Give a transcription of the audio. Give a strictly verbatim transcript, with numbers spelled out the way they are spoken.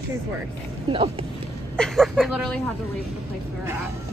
She's worse. No. We literally had to leave the place we were at.